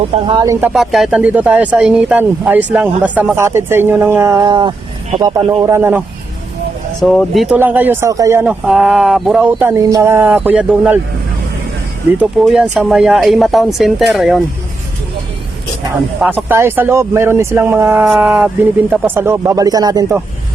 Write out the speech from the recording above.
Tanghaling tapat, kahit nandito tayo sa initan, ayos lang, basta makatid sa inyo ng mapapanooran ano. So dito lang kayo sa kay ano, Burautan ni mga Kuya Donald. Dito po yan sa may Ima Town Center, ayun. Yan. Pasok tayo sa loob, mayroon din silang mga binibinta pa sa loob. Babalikan natin to.